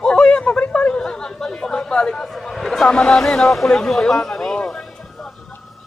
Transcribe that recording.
Oo, yan, pabalik-balik. Pabalik-balik. Kasama namin, nakakulay blue ba yun? Oo.